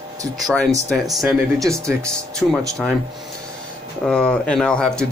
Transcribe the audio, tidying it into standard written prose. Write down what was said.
to try and send it. It just takes too much time, and I'll have to